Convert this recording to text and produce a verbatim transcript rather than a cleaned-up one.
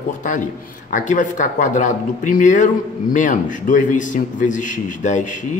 Cortar ali. Aqui vai ficar quadrado do primeiro, menos dois vezes cinco vezes x, dez x.